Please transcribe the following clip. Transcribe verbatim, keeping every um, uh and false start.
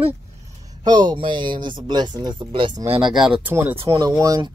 Oh man, it's a blessing. It's a blessing, man. I got a twenty twenty-one.